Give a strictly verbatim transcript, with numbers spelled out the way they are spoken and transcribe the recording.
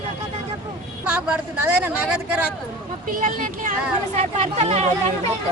మాకు పడుతుంది, అదైనా నగదుకే రాస్తుంది. మా పిల్లల్ని ఎట్లా ఆదుకోవాలి సార్? భర్తలు.